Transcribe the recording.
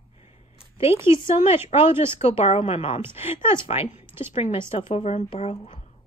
Thank you so much. Or I'll just go borrow my mom's. That's fine. Just bring my stuff over and borrow.